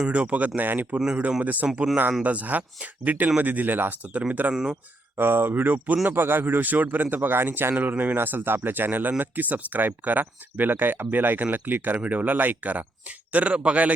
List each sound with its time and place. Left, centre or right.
0.1 s speech: right
1.6 s speech: right
2.2 s speech: right
4.5 s speech: centre
5.1 s speech: right
6.1 s speech: right
6.6 s speech: right
11.9 s speech: right
13.3 s speech: right